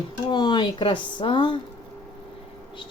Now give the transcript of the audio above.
Ой, краса.